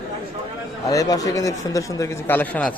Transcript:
আর এই পাশে কিন্তু সুন্দর সুন্দর কিছু কালেকশন আছে।